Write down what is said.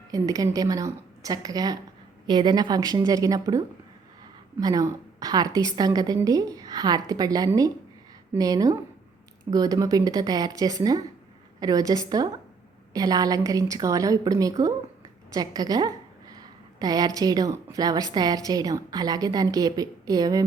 ఎందుకంటే మనం చక్కగా ఏదైనా ఫంక్షన్ జరిగినప్పుడు మనం హారతి ఇస్తాం కదండి. హారతి పళ్ళాన్ని నేను గోధుమ పిండితో తయారు చేసిన రోజెస్తో ఎలా అలంకరించుకోవాలో ఇప్పుడు మీకు చక్కగా తయారు చేయడం, ఫ్లవర్స్ తయారు చేయడం, అలాగే దానికి ఏమేమి.